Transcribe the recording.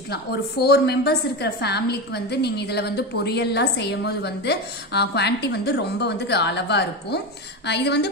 ஒரு 4 மெம்பர்ஸ் இருக்கிற ஃபேமிலிக்கு வந்து நீங்க இதுல வந்து பொரியல்லாம் செய்யும் போது வந்து குவான்டிட்டி வந்து ரொம்ப வந்து அளவா இருக்கும். இது வந்து